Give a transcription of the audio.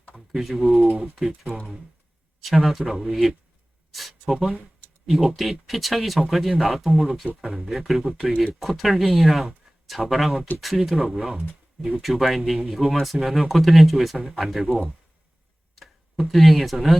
그래가지고 그게 좀 희한하더라고요. 이게 저번 이거 업데이트 패치하기 전까지는 나왔던 걸로 기억하는데, 그리고 또 이게 Kotlin이랑 자바랑은 또 틀리더라고요. 이거 view binding 이거만 쓰면은 Kotlin 쪽에서는 안 되고 Kotlin에서는.